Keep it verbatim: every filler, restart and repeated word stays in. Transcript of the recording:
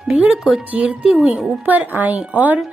भीड़ को चीरती हुई ऊपर आईं और।